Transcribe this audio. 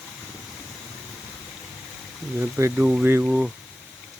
เดี๋ยวไปดูวิว